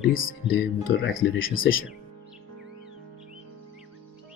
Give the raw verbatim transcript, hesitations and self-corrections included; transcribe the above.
This in the motor acceleration session.